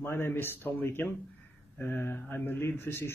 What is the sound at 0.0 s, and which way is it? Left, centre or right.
Speech, left.